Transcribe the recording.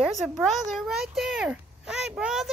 There's a brother right there. Hi, brother.